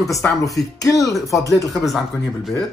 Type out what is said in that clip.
تستعملوا فيه كل فضلات الخبز اللي عندكم اياه بالبيت.